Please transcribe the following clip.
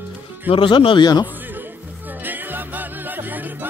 No, Rosa, no había, ¿no?